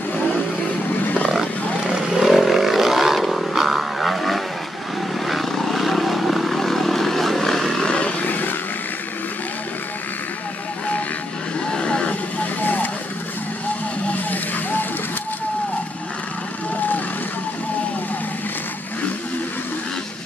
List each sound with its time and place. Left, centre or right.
2.1 s vehicle: centre
7.8 s vehicle: left
8.2 s vehicle: left
11.6 s a sound: left
12.6 s vehicle: left
14.1 s vehicle: left